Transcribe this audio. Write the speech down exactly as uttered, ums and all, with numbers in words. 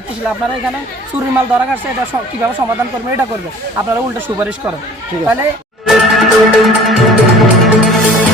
আপনারা এখানে চুরির মাল ধরা গেছে, এটা স- কিভাবে সমাধান করবেন এটা করবেন, আপনারা উল্টো সুপারিশ করেন তাহলে।